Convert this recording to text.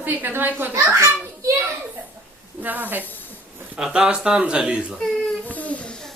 Софійка, давай котика. Давай. А та аж там залізла.